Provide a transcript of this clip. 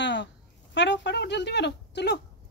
পারো, পারো, জলদি পারো, তুলো।